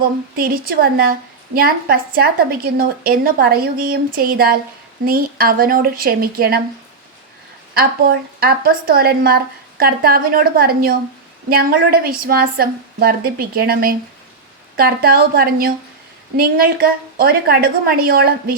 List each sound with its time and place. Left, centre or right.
0.0 s a woman's voice: right
7.7 s a woman's voice: right